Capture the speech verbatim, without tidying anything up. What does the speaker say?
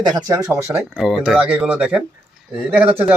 দেখাচ্ছি আমি, সমস্যা নাই, কিন্তু আগে এগুলো দেখেন। এই দেখা যাচ্ছে যে।